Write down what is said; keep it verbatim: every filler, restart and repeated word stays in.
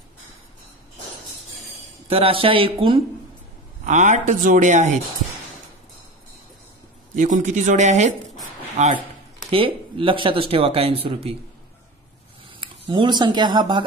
तर अशा एकूण आठ जोड्या आहेत. एकूण किती जोड्या आहेत? आठ. हे लक्षातच ठेवा कायमस्वरूपी. मूळ संख्या हा भाग.